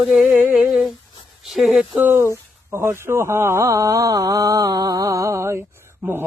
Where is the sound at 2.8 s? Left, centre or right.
Right.